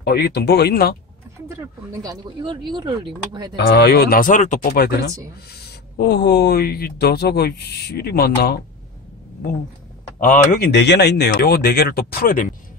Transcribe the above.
이게 또 뭐가 있나? 핸들을 뽑는 게 아니고 이거를 리무브 해야 되지 아, 요 나사를 또 뽑아야 되나? 그렇지. 오호, 이게 나사가 이리 많나? 뭐. 아, 여기 4개나 있네요. 요거 4개를 또 풀어야 됩니다.